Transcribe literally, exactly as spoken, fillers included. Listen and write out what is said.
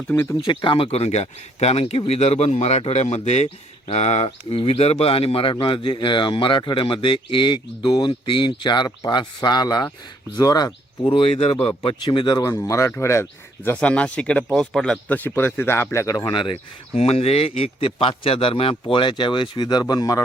तुम्ही तुमचे कामं करून घ्या, कारण की विदर्भ आणि मराठवाड्यामध्ये अ, विदर्भ आणि मराठवाडा जे अ, मराठवाड्यामध्ये एक, दोन, तीन, चार, पाच, सहाला जोरात पूर्व विदर्भ, पश्चिम विदर्भ आणि मराठवाड्यात जसा नाशिककडे पाऊस पडला तशी परिस्थिती आपल्याकडे होणार आहे. म्हणजे एक ते पाचच्या दरम्यान पोळ्याच्या वेळेस विदर्भ आणि मराठवाड्यात.